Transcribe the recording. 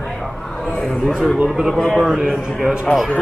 And these are a little bit of our burn-ins. You guys can share.